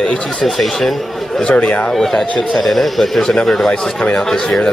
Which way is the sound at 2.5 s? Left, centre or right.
Centre.